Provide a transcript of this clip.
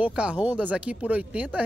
Pocahontas aqui por R$ 80.